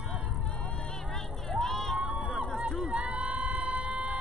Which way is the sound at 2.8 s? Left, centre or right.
Right.